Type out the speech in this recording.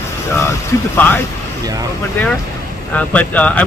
2 to 5 over there. But I